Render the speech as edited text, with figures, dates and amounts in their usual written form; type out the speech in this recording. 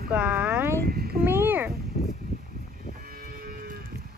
Guy, come here.